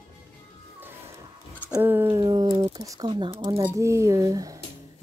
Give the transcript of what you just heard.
Qu'est-ce qu'on a? On a des